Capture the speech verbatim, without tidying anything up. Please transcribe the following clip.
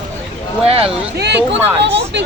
Well, two months.